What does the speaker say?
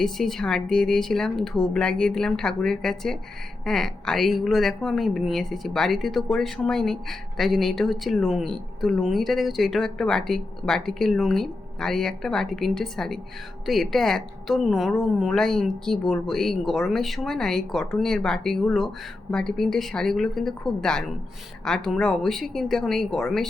এসে ঝাঁট দিয়ে দিয়েছিলাম, ধূপ লাগিয়ে দিলাম ঠাকুরের কাছে। হ্যাঁ, আর এইগুলো দেখো আমি নিয়ে এসেছি, বাড়িতে তো করে সময় নেই, তাই জন্য এটা হচ্ছে লুঙ্গি। তো লুঙ্গিটা দেখেছো, এটাও একটা বাটিকের লুঙ্গি, আর এই একটা বাটি প্রিন্টের শাড়ি। তো এটা এত নরম মোলায়েম কি বলবো, এই গরমের সময় না এই কটনের বাটিগুলো, বাটি প্রিন্টের শাড়িগুলো কিন্তু খুব দারুণ। আর তোমরা অবশ্যই কিন্তু এখন এই গরমের